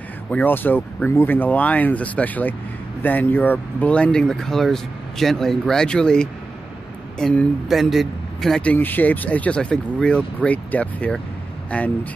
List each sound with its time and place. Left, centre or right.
0.3 s speech: left; by 8.6 s centre
8.6 s speech: left